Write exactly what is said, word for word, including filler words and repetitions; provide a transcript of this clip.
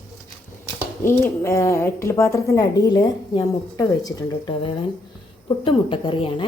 ഈ ഇഡ്ഡലി പാത്രത്തിന്റെ അടിയിൽ ഞാൻ മുട്ട വെച്ചിട്ടുണ്ട് കേട്ടോ വേവാൻ. പുട്ട് മുട്ടക്കറിയാണ്.